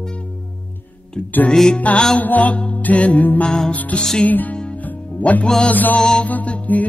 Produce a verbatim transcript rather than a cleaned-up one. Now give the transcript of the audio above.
Today I walked ten miles to see what was over the hill.